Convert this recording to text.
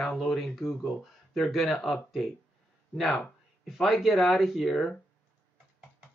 Downloading Google. They're going to update. Now, if I get out of here,